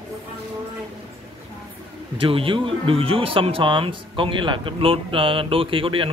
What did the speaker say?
Do you sometimes có nghĩa là đôi khi có đi ăn.